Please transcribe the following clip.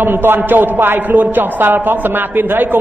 មិនទាន់ចូលថ្វាយខ្លួនចុះសិលផង សមាទានធ្វើអី?